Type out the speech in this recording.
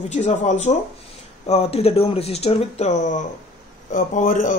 Which is of also 330 ohm resistor with power.